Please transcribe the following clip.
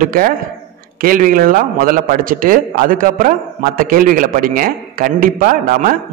இருக்க கேள்விகளெல்லாம் முதல்ல படிச்சுட்டு அதுக்கப்புறம் மற்ற கேள்விகளை படிங்க. கண்டிப்பாக நாம்.